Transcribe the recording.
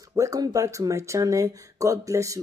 Welcome back to my channel. God bless you.